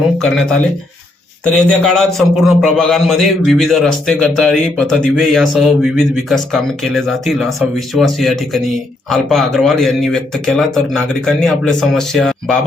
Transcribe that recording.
करण्यात आले. तर येत्या काळात संपूर्ण प्रभागांमध्ये विविध रस्ते, गटारी, पथदिवे यासह विविध विकास कामे केले जातील, असा विश्वास या ठिकाणी अल्पा अग्रवाल यांनी व्यक्त केला. तर नागरिकांनी आपल्या समस्या बाबत.